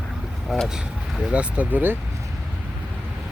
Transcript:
আর রাস্তা ধরে।